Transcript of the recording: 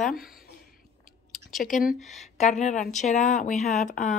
Chicken carne ranchera. We have